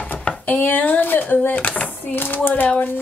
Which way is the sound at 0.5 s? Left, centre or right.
Left.